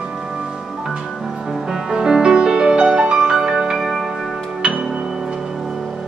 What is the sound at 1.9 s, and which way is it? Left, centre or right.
Music, centre.